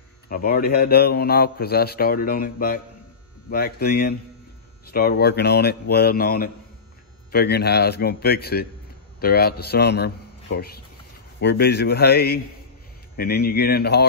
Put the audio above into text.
I've already had the other one off because I started on it back then. Started working on it, welding on it, figuring how I was gonna fix it throughout the summer. Of course, we're busy with hay, and then you get into